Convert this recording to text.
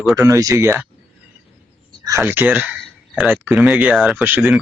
ঘটনা হয়েছে গিয়া, কালকের রাত কুরমে গিয়া আর পরশুদিন।